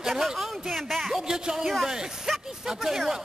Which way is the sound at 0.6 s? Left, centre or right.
Centre.